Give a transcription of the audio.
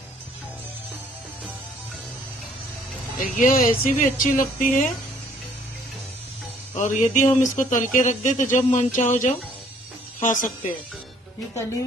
ये ऐसी भी अच्छी लगती है और यदि हम इसको तल के रख दे तो जब मन चाहो जब खा सकते हैं। ये तली।